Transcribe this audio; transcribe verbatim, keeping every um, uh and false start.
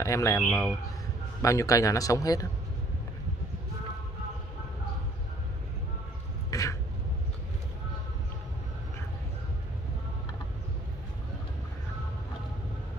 Em làm bao nhiêu cây là nó sống hết.